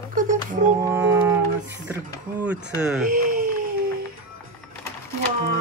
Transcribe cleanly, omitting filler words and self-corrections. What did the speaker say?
Cât de frumos! Wow, ce drăguță! Wow.